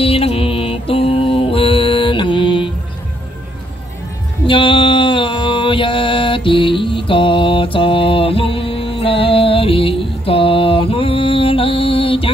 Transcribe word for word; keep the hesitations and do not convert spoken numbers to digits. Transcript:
Lăng tu năng nhớ ya tí có cho mong la vì có nó la.